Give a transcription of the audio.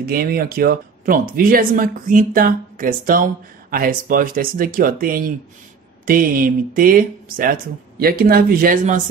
Gaming aqui, ó. Pronto, 25ª questão, a resposta é essa daqui, ó, TMT, certo? E aqui na 26ª.